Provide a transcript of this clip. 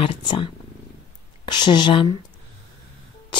Marca. Krzyżem.